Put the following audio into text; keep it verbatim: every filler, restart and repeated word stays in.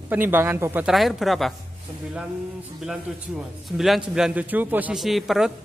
Penimbangan bobot terakhir berapa? sembilan sembilan tujuh, Mas. sembilan sembilan tujuh, posisi perut.